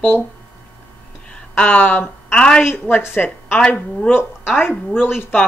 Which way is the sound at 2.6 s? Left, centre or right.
Left.